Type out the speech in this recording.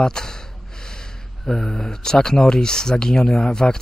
Chuck Norris zaginiony w akcji.